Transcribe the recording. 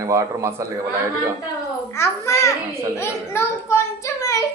Water masala లైట్గా. అమ్మ, మసాలా. నువ్వు కొంచెం.